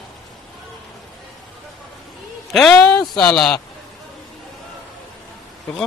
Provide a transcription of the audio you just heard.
ए साला।